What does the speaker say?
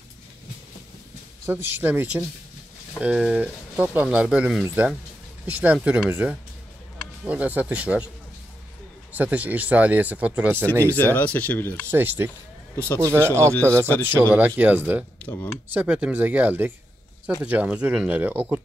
Satış işlemi için toplamlar bölümümüzden işlem türümüzü, burada satış var. Satış irsaliyesi faturası neyse İstediğimiz evrağı seçebiliyoruz. Seçtik. Bu satış fişi olabilir, Burada altta da satış olarak yazdı. Tamam. Sepetimize geldik. Satacağımız ürünleri okut.